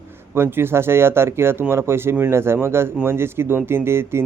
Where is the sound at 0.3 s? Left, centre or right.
Right.